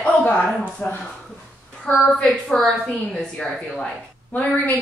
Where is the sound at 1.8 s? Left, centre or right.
Centre.